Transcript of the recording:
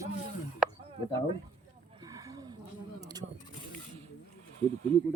बताओ। তুমি।